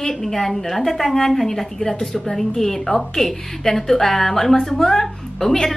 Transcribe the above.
Dengan rantai tangan hanyalah RM320. Okey, dan untuk makluman semua, Umi adalah